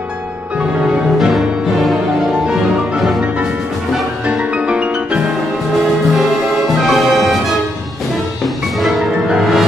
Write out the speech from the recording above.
(no speech)